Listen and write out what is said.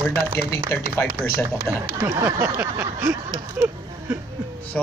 We're not getting 35% of that. So